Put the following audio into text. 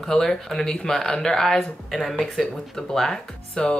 Color underneath my under eyes, and I mix it with the black. So